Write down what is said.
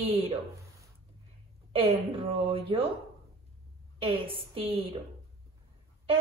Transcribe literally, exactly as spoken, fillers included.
Enrollo, estiro.